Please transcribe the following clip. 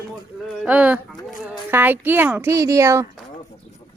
เออ ขายเกลี้ยงที่เดียว